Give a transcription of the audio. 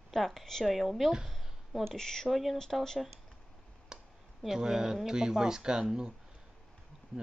Так, все, я убил. Вот еще один остался. Нет, я не Твои попал. Войска, ну.